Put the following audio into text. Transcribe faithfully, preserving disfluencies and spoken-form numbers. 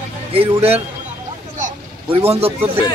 এই রোডের পরিবহন দপ্তর।